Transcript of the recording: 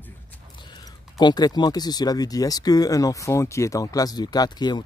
Concrètement, qu'est-ce que cela veut dire? Est-ce qu'un enfant qui est en classe de 4e ou